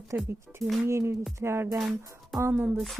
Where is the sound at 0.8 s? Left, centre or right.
Right.